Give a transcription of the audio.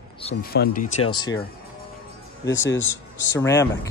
Some fun details here. This is ceramic.